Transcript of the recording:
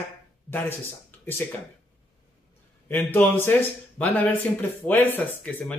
Dar ese salto, ese cambio. Entonces, van a haber siempre fuerzas que se